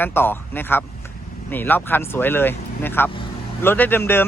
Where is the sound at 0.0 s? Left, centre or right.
Centre.